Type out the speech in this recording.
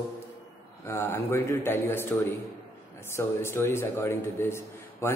I'm going to tell you a story. So the story is according to this.